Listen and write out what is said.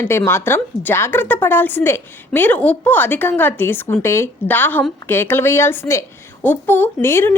అంటే మాత్రం జాగ్రత్త పడాల్సిందే. మీరు ఉప్పు అధికంగా తీసుకుంటే దాహం కేకలు వేయాల్సిందే. ఉప్పు నీరుని.